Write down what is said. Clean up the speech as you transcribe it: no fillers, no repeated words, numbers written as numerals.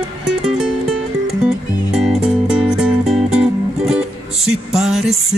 Si parece.